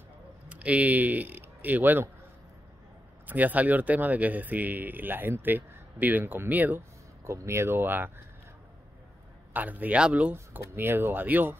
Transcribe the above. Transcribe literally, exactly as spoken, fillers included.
Y, y bueno, ya salió el tema de que si la gente vive con miedo, con miedo a, al diablo, con miedo a Dios.